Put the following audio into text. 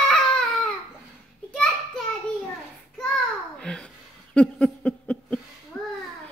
Get Daddy, let's go.